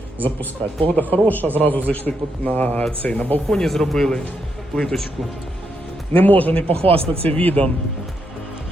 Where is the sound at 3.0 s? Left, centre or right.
Left.